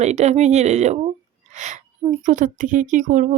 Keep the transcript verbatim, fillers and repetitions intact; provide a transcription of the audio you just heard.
এটা আমি হেরে যাব। আমি কোথার থেকে কী করবো?